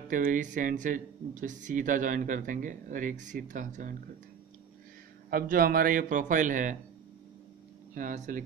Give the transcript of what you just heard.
रखते हुए इस एंड से जो सीधा ज्वाइन कर देंगे और एक सीधा ज्वाइन कर देंगे। अब जो हमारा ये प्रोफाइल है यहाँ से।